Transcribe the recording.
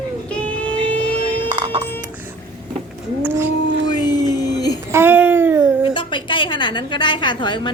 เก่ง อุ้ย ไม่ต้องไปใกล้ขนาดนั้นก็ได้ค่ะ ถอยออกมา